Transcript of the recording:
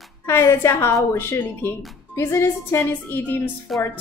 嗨，大家好，我是李萍。Business Chinese Idioms for